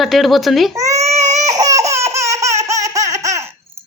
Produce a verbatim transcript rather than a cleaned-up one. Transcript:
అట్ట ఏడిపోతుంది?